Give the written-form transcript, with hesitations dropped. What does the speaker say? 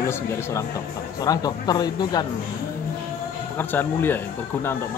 Lulus menjadi seorang dokter. Seorang dokter itu kan pekerjaan mulia ya, berguna untuk